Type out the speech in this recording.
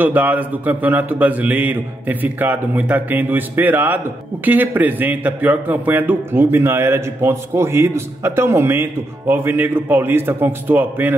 Rodadas do Campeonato Brasileiro tem ficado muito aquém do esperado, o que representa a pior campanha do clube na era de pontos corridos. Até o momento, o Alvinegro Paulista conquistou apenas